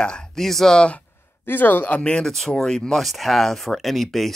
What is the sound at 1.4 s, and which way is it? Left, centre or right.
Speech, left.